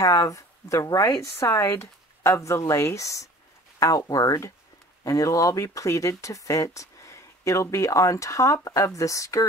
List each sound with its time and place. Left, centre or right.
0.0 s speech: left
1.3 s speech: left